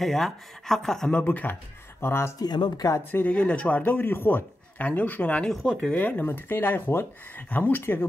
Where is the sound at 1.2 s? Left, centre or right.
Left.